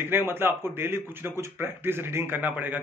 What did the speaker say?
सीखने का मतलब आपको डेली कुछ ना कुछ प्रैक्टिस रीडिंग करना पड़ेगा।